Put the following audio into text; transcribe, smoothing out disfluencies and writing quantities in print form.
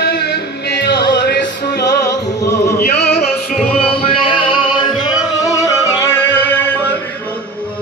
Ya Resulallah, ya Nur el-Ayn.